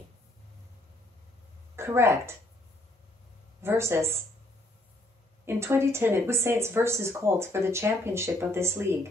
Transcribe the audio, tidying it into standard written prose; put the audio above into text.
Correct. Versus. In 2010 it was Saints versus Colts for the championship of this league.